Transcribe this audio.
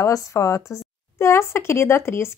Belas fotos dessa querida atriz.